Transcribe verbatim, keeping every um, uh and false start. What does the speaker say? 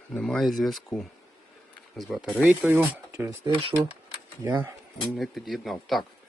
Немає зв'язку з батарейкою через те, що я не під'єднав. Так.